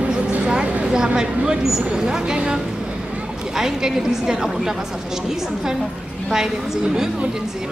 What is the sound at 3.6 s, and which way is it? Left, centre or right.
A woman's voice, centre.